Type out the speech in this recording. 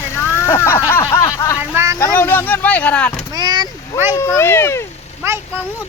เนาะ คันว่า คันเว้าเรื่องเงินไวขนาด แม่น ไวกว่างู ไวกว่างู